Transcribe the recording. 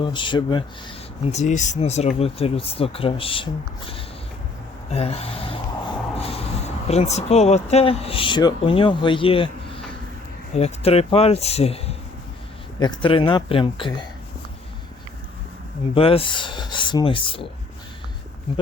Щоб дійсно зробити людство кращим. Принципово те, що у нього є як три пальці, як три напрямки без смислу.